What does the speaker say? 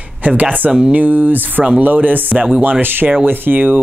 Have got some news from Lotus that we want to share with you.